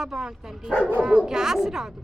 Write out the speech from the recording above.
బాగుంటుందండి. గ్యాస్ రాదు.